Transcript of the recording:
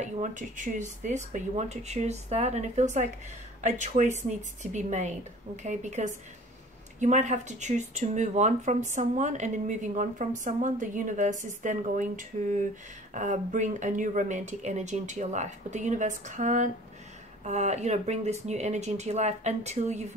You want to choose this, but you want to choose that. And it feels like a choice needs to be made, okay? Because you might have to choose to move on from someone, and in moving on from someone, the universe is then going to bring a new romantic energy into your life. But the universe can't bring this new energy into your life until you've